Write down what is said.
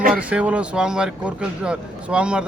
వారి సేవలో స్వామివారి కోరికలు స్వామివారి.